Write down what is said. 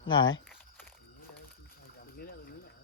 ไหน